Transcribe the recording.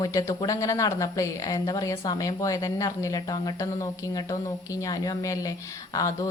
മുറ്റത്തു കൂടെ അങ്ങനെ നടന്നപ്പോഴേ എന്താ പറയുക, സമയം പോയത് തന്നെ അറിഞ്ഞില്ല കേട്ടോ. അങ്ങോട്ടൊന്ന് നോക്കി ഇങ്ങോട്ടൊന്ന് നോക്കി, ഞാനും അമ്മയല്ലേ, അതും.